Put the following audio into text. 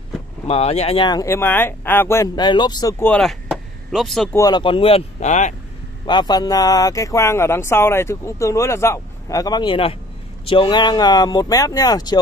Mở nhẹ nhàng êm ái. À quên, đây lốp sơ cua này. Lốp sơ cua là còn nguyên. Đấy. Và phần cái khoang ở đằng sau này thì cũng tương đối là rộng. Đấy, các bác nhìn này. Chiều ngang 1 mét nhá, chiều.